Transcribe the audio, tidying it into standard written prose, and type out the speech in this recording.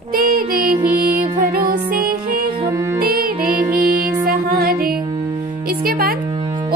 तेरे ही भरोसे हैं हम तेरे ही सहारे। इसके बाद।